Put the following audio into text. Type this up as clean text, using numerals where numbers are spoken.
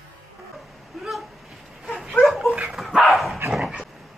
哎呦！